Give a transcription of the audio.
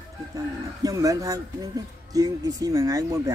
ខ្ញុំមិនមែនថានេះទេជាងគេស៊ីមួយថ្ងៃ4